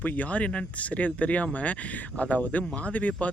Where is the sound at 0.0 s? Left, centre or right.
Left.